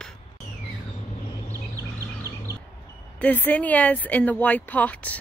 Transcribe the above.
The zinnias in the white pot.